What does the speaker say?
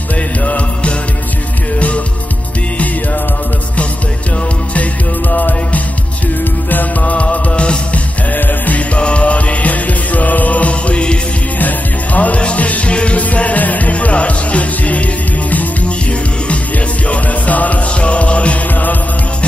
They love learning to kill the others, 'cause they don't take a like to their mothers. Everybody in this row, please, have you polished your shoes and have you brushed your teeth? You, yes, your hairs are not short enough.